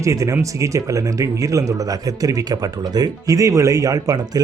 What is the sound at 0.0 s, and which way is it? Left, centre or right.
Speech, right.